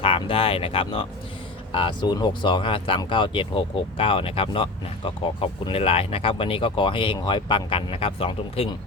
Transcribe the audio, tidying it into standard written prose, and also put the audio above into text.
ถามได้นะครับเนาะ 0625397669 นะครับเนาะนะก็ขอขอบคุณหลายๆนะครับ วันนี้ก็ขอให้เฮงหอยปังกันนะครับ2 ทุ่มครึ่ง